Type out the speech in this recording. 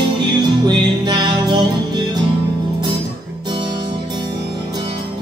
You and I won't do.